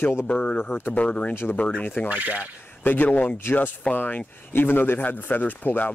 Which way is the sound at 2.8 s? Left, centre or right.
Left.